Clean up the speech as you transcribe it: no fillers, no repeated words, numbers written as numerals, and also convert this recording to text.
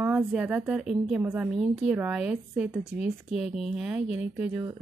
ज़्यादातर इनके मज़ामीन की रवायत से तजवीज़ किए गए हैं, यानी कि जो।